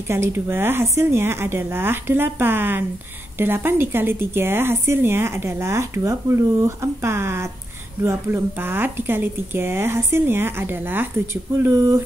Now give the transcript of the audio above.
Dikali 2 hasilnya adalah 8. 8 dikali 3 hasilnya adalah 24. 24 dikali 3 hasilnya adalah 72.